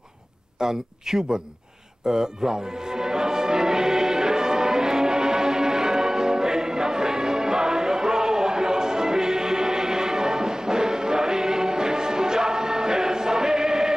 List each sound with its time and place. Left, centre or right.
0.6 s speech: centre
2.0 s music: right